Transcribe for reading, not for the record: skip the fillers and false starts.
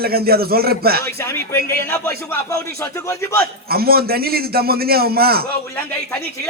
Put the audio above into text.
கந்தி அதை சொல்றப்ப. ஓய் சாமி, இப்ப இங்க என்ன போச்சு? உங்க அப்பா வீட்டுக்கு சொத்து குறைஞ்சு போச்சு. அம்மா தண்ணியில இது தம்ம தண்ணி ஆகுமா? ஓ, உள்ளங்கை தனி கீழே.